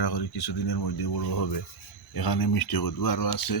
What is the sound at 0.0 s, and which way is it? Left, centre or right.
Speech, left.